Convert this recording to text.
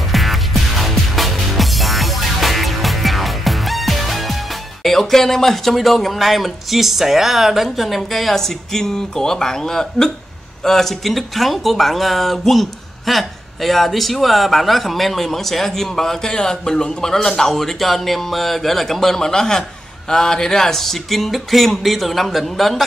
Thì ok anh em ơi, trong video ngày hôm nay mình chia sẻ đến cho anh em cái skin của bạn Đức, skin Đức Thắng của bạn Quân ha. Thì tí xíu bạn đó comment mình vẫn sẽ ghim bằng cái bình luận của bạn đó lên đầu để cho anh em gửi lời cảm ơn bạn đó ha. Thì đây là skin Đức Thiêm đi từ Nam Định đến Đắk.